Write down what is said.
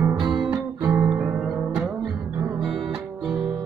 Tak mampu.